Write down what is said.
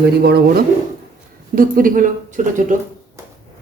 বড় বড়, দুধপুরি হলো ছোট ছোট।